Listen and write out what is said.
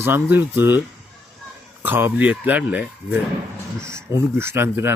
Kazandırdığı kabiliyetlerle ve onu güçlendiren.